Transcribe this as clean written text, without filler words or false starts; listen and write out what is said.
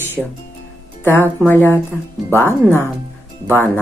Що? Так, малята, банан. Банан.